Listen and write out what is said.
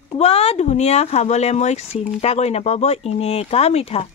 ধুনীয়া খাবলৈ, মই চিন্তা কৰি নাপাব, এনেকা মিঠা।